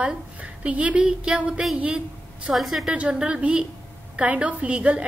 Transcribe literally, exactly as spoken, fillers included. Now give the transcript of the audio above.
तो ये भी क्या होते हैं, ये सॉलिसिटर जनरल भी kind of legal.